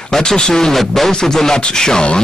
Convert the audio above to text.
Let's assume that both of the nuts shown